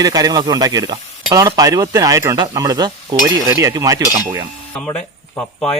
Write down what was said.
കാര്യങ്ങളൊക്കെ ഉണ്ടാക്കിയെടുക്കാം. അപ്പോൾ നമ്മുടെ പരുവത്തിനായിട്ടുണ്ട്. നമ്മളിത് കോരി റെഡിയാക്കി മാറ്റി വെക്കാൻ പോവുകയാണ്. നമ്മുടെ പപ്പായ.